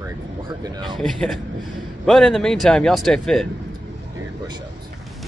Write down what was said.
Break from working out. Yeah. But in the meantime, y'all stay fit. Do your push-ups.